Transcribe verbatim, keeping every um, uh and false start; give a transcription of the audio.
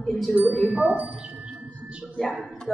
Into April. Yeah.